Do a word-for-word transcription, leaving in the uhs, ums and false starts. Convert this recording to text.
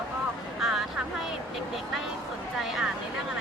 ก็อ่าทำให้เด็กๆได้สนใจอ่านในเรื่องอะไร